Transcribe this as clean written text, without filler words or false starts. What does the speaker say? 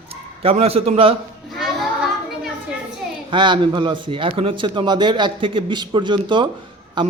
কেমন আছো তোমরা? হ্যাঁ, আমি ভালো আছি। এখন হচ্ছে তোমাদের 1 থেকে 20 পর্যন্ত।